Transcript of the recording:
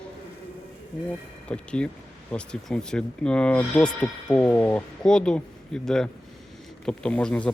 От такі прості функції. Доступ по коду йде, тобто можна.